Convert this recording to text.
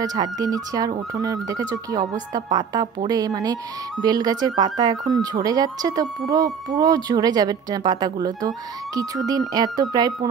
ঝাড় দিয়ে নিচ্ছি। আর উঠোনের দেখেছো কি অবস্থা, পাতা পড়ে মানে বেল গাছের পাতা এখন ঝরে যাচ্ছে, তো পুরো পুরো ঝরে যাবে পাতাগুলো। তো কিছুদিন এত প্রায়